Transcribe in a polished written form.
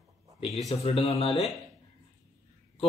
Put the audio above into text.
Degrees of freedom എന്ന് പറഞ്ഞാൽ.